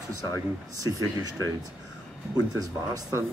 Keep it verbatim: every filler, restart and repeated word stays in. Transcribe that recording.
Sozusagen sichergestellt. Und das war's dann.